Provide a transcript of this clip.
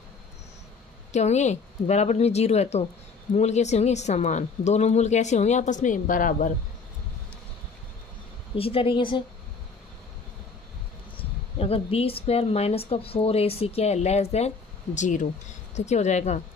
क्या होंगे? बराबर में जीरो है तो मूल कैसे होंगे? समान। दोनों मूल कैसे होंगे आपस में? बराबर। इसी तरीके से अगर B square minus का 4ac क्या है? Less than 0, तो क्या हो जाएगा?